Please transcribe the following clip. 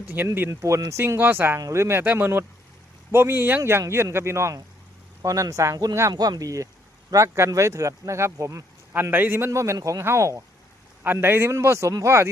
เห็นดินปูนสิ่งก่อสร้างหรือแม้แต่มนุษย์ บ่มีหยังยั่งยืนครับพี่น้อง เพราะนั้นสร้างคุณงามความดี รักกันไว้เถิดนะครับผม อันใดที่มันบ่แม่นของเฮา อันใดที่มันบ่สมพอที่